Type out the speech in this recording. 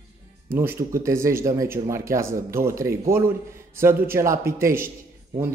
Nu știu câte zeci de meciuri marchează 2-3 goluri, se duce la Pitești, unde